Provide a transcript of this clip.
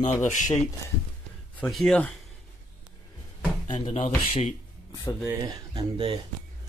Another sheet for here and another sheet for there and there.